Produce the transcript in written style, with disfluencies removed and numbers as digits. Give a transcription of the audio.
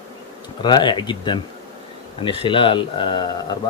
رائع جدا، يعني خلال.